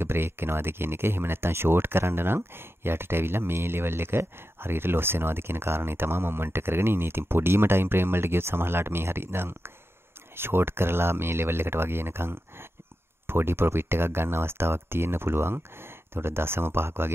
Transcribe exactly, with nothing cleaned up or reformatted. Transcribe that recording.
Break වෙනවද කියන එක. එහෙම නැත්නම් ෂෝට් කරන්න නම් යටට ඇවිල්ලා මේ ලෙවල් එක හරියට ලොස් වෙනවද කියන කාරණේ තමයි මම මොනිටර් කරගෙන ඉන්නේ. ඉතින් පොඩිම ටයිම් ෆ්‍රේම් වලට ගියොත් සමහරලාට මේ හරි ඉඳන් ෂෝට් කරලා මේ ලෙවල් එකට වගේ එනකන් පොඩි ප්‍රොෆිට් එකක් ගන්න අවස්ථාවක් තියෙන්න පුළුවන්. එතකොට දශම පහක් වගේ.